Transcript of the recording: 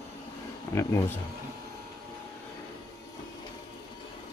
And it moves out.